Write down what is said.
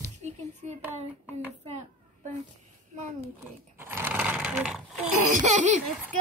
You can see it better in the front, but Mommy pig. Let's go.